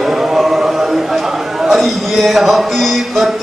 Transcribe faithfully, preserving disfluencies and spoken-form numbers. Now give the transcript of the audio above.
अरे ये हकीकत।